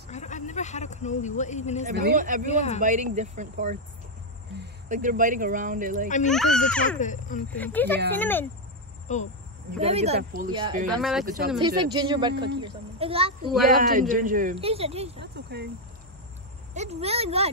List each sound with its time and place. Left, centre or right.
0.1 s a man's voice: centre
1.9 s speech: right
2.4 s speech: centre
2.8 s speech: centre
6.2 s a child's voice: centre
7.0 s speech: centre
7.5 s a child's voice: centre
9.0 s speech: centre
9.7 s speech: centre
10.9 s a child's voice: centre
11.6 s speech: centre
15.3 s cricket: right
16.7 s speech: centre